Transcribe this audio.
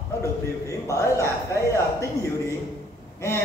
Nó được điều khiển bởi là cái tín hiệu điện nghe.